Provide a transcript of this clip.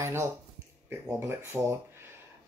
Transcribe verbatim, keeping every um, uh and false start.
Vinyl, bit wobbly at phone.